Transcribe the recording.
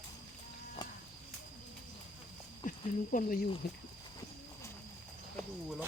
ลุงพลมาอยู่ ก็ดูแล้ว